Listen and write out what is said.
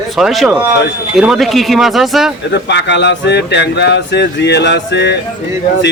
600। এর মধ্যে কি কি মাছ আছে? এতে পাকাল আছে, ট্যাংরা আছে, জিএল আছে।